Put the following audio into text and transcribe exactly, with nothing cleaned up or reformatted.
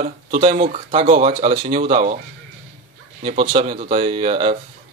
Tutaj mógł tagować, ale się nie udało. Niepotrzebnie tutaj F.